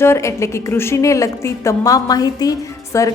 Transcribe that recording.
એટલે કે કૃષિને લગતી તમામ માહિતી.